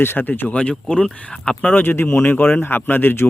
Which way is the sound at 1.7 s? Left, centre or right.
Left.